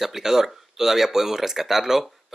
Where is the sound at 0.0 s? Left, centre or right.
Centre.